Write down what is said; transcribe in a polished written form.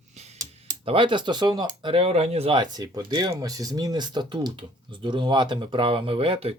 Давайте стосовно реорганізації подивимось і зміни статуту з дурнуватими правами вето.